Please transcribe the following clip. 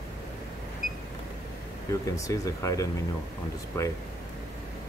You can see the hidden menu on display.